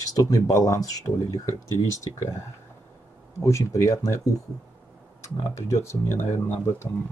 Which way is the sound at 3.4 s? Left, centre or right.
Left.